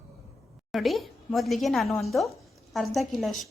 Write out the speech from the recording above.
ನೋಡಿ, ಮೊದಲಿಗೆ ನಾನು ಒಂದು ಅರ್ಧ ಕಿಲೋಷ್ಟು.